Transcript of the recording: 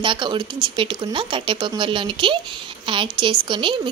ఇందాక ఉడికించి పెట్టుకున్న కట్టె పొంగల్లోనికి యాడ్ చేసుకొని.